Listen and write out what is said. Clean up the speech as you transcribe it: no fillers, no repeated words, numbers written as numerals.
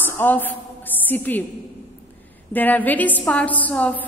Of CPU. There are various parts of